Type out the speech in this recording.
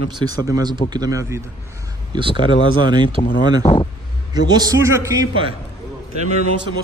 Pra vocês saberem mais um pouquinho da minha vida. E os caras é lazarento, mano, olha. Jogou sujo aqui, hein, pai? Até meu irmão se emocionou.